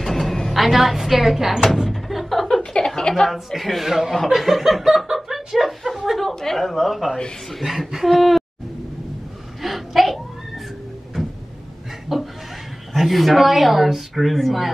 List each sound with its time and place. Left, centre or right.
0.0 s speech: centre
1.9 s door: centre
2.4 s a sound: left
3.0 s a woman's voice: centre
3.3 s a woman's voice: centre
9.6 s a sound: centre
12.1 s chuckle: centre
12.9 s speech: centre